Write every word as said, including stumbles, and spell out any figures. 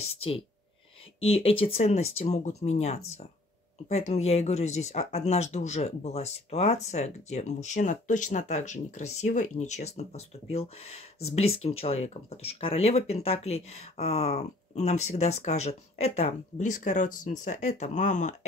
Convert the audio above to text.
И эти ценности могут меняться. Поэтому я и говорю, здесь однажды уже была ситуация, где мужчина точно так же некрасиво и нечестно поступил с близким человеком. Потому что королева Пентаклей а, нам всегда скажет, это близкая родственница, это мама,